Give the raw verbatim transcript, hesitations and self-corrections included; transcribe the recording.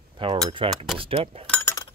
Power retractable step.